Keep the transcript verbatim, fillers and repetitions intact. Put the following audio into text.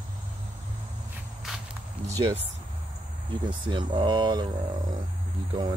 Just, you can see them all around if you go.